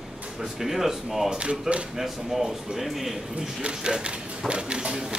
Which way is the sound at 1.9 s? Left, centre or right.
Centre.